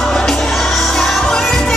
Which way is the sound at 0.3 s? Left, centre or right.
Centre.